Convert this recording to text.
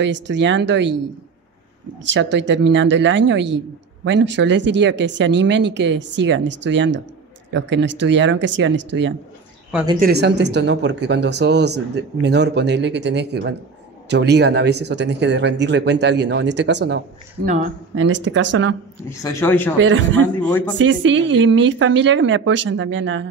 Estoy estudiando y ya estoy terminando el año y bueno, yo les diría que se animen y que sigan estudiando. Los que no estudiaron, que sigan estudiando. Bueno, qué interesante esto, ¿no? Porque cuando sos menor, ponele que tenés que, bueno, te obligan a veces o tenés que rendirle cuenta a alguien, ¿no? En este caso no. No, en este caso no. Y soy yo y yo. Pero me mando y voy porque sí, y mi familia que me apoyan también.